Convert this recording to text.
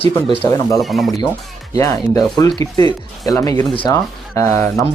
Cheap and பெஸ்ட்டாகவே நம்மளால் பண்ண முடியும். ஏன் இந்த ஃபுல் கிட்டு எல்லாமே இருந்துச்சுன்னா நம்ம.